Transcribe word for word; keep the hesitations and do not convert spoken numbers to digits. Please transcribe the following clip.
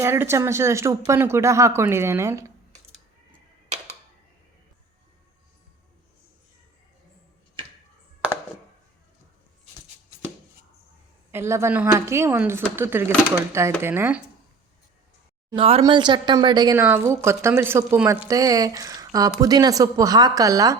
ಎರಡು ಚಮಚದಷ್ಟು ಉಪ್ಪನ್ನು ಕೂಡ ಹಾಕ್ಕೊಂಡಿದ್ದೇನೆ. ಎಲ್ಲವನ್ನು ಹಾಕಿ ಒಂದು ಸುತ್ತು ತಿರುಗಿಸ್ಕೊಳ್ತಾ ಇದ್ದೇನೆ. ನಾರ್ಮಲ್ ಚಟ್ಟಂಬಡೆಗೆ ನಾವು ಕೊತ್ತಂಬರಿ ಸೊಪ್ಪು ಮತ್ತು ಪುದೀನ ಸೊಪ್ಪು ಹಾಕಲ್ಲ.